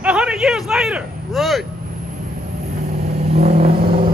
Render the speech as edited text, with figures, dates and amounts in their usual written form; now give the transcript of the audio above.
100 years later. Right.